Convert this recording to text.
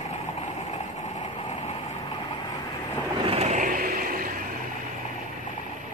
(no speech)